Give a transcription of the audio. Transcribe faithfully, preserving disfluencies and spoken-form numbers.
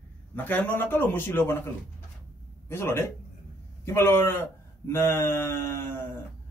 Na kaya no na kalo musilo na kalo. Besalo de. Kimalo na.